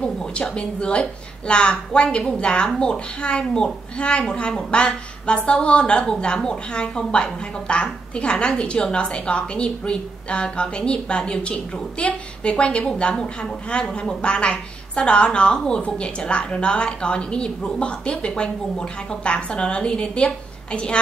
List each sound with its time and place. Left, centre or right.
0.0 s a woman's voice: left